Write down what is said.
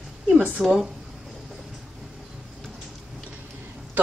И масло.